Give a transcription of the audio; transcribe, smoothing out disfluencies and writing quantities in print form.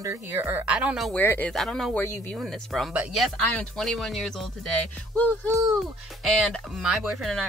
Here, or I don't know where it is. I don't know where you viewing this from, but yes, I am 21 years old today. Woohoo! And my boyfriend and I